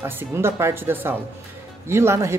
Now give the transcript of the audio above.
A segunda parte dessa aula. E lá na